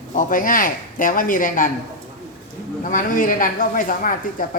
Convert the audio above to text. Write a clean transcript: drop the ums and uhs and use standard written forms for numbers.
ออกไปง่าย แต่ไม่มีแรงดัน น้ำมันไม่มีแรงดันก็ไม่สามารถที่จะไป